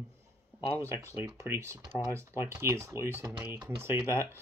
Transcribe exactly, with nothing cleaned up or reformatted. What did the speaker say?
I was actually pretty surprised, like he is loose in there, you can see that.